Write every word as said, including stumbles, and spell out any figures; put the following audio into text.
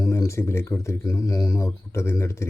മൂന്ന് M C ബിയിലേക്ക് കൊടുത്തിരിക്കുന്നു. മൂന്ന് ഔട്ട്പുട്ട് അതിൽ നിന്ന് എടുത്തിരിക്കുന്നു.